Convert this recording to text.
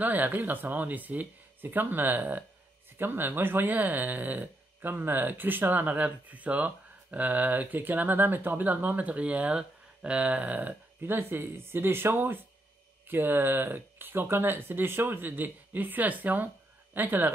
Là, il arrive dans ce monde ici. C'est comme moi je voyais comme Krishna en arrière de tout ça, que la madame est tombée dans le monde matériel. Puis là, c'est des choses qu'on connaît, c'est des choses, des situations intolérables.